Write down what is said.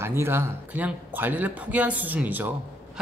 아니라 그냥 관리를 포기한 수준이죠.